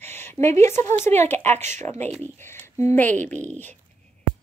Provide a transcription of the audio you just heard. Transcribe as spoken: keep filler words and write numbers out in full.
Maybe it's supposed to be like an extra, maybe. Maybe.